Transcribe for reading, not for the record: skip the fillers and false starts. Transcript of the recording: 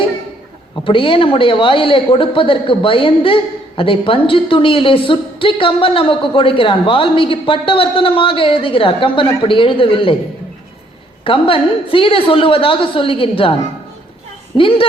அப்படியே நம்முடைய வாயிலே கொடுப்பதற்கு பயந்து அதை பஞ்சு துணியிலே சுற்றி கம்பன் நமக்கு கொடுக்கிறான். வால்மீகி பட்டவர்த்தனமாக எழுதுகிறார். கம்பன் அப்படி எழுதவில்லை. கம்பன் சீதை சொல்லுவதாக சொல்லுகின்றான். நின்ற